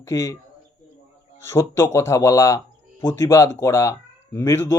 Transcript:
মুখে সত্য কথা বলা, প্রতিবাদ করা, মেরুদণ্ড।